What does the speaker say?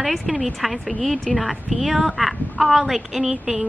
There's gonna be times where you do not feel at all like anything.